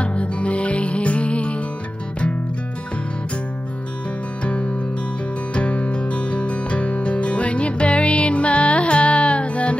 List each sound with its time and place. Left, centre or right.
0.0 s music: left
5.5 s music: left